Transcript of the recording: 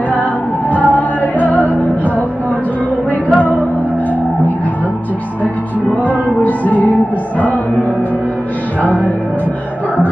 And higher, how far do we go? We can't expect to always see the sun shine.